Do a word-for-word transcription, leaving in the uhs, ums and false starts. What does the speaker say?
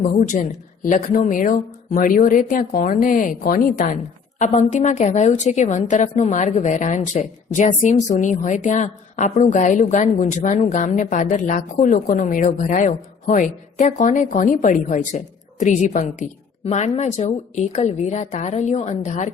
બહુજન લખનો મેળો મળ્યો રે ત્યાં કોણને કોની તાન. આ પંક્તિમાં કહેવાયું છે કે વન તરફનો માર્ગ વેરાન છે. જ્યાં સીમ સૂની હોય ત્યાં આપણું ગાયેલું ગાન ગુંજવાનું ગામને પાદર લાખો લોકોનો મેળો ભરાયો હોય ત્યાં કોને કોની પડી હોય છે. ત્રીજી પંક્તિ, માનમાં જવું એકલ વીરા તારલિયો અંધાર.